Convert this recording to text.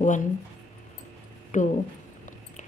1 2.